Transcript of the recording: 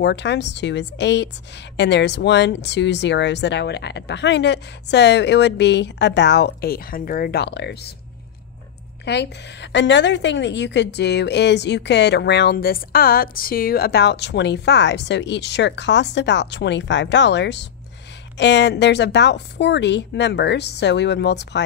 4 times 2 is 8, and there's 1, 2 zeros that I would add behind it, so it would be about $800. Okay. Another thing that you could do is you could round this up to about 25. So each shirt costs about $25, and there's about 40 members, so we would multiply